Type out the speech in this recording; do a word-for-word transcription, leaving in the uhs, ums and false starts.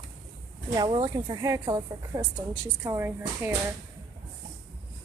Yeah, we're looking for hair color for Kristen. She's coloring her hair.